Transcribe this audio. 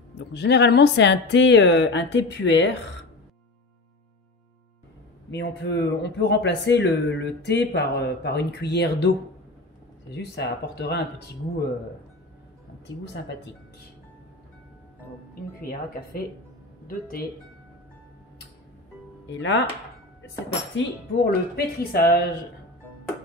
Donc généralement c'est un thé pu'er. Mais on peut remplacer le thé par une cuillère d'eau. C'est juste, ça apportera un petit goût sympathique. Donc, une cuillère à café de thé. Et là, c'est parti pour le pétrissage.